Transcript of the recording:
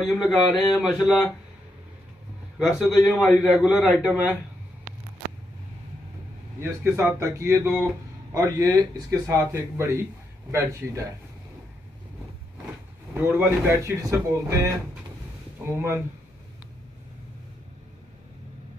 लगा रहे हैं माशाल्लाह। वैसे तो ये हमारी रेगुलर आइटम है। ये इसके साथ तकिए दो और ये इसके साथ एक बड़ी बेडशीट है, जोड़ वाली बेडशीट इसे बोलते हैं अमूमन।